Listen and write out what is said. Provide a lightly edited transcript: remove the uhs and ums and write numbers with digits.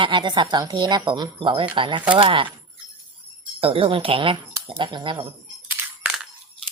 อาจจะสับสองทีนะผมบอกไว้ก่อนนะ เพราะว่า ตูดลูกมันแข็งนะเดี๋ยวแป๊บหนึ่งนะผม